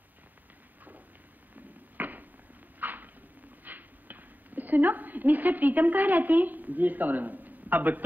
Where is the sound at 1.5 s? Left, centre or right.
Right.